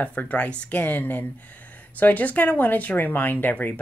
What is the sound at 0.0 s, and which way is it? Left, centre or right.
Speech, left.